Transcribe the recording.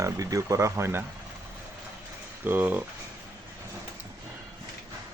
Video করা হয় না। তো।